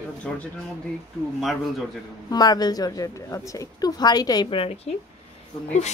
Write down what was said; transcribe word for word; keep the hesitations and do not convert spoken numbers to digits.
জর্জেটের মধ্যে একটু মার্বেল জর্জেটের মধ্যে। মার্বেল জর্জেট, আচ্ছা, একটু ভারী টাইপের আর কি। খুব।